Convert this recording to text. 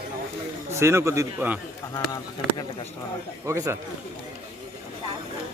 Scene కొద్ది. Okay sir.